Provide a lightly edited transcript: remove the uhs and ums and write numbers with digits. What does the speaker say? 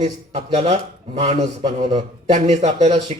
आपल्याला माणूस बनवलं, त्यांनीच आपल्याला.